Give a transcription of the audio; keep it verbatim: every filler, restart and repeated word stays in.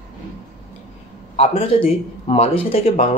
আপনারা যদি মালয়েশিয়া থেকে বাংলা।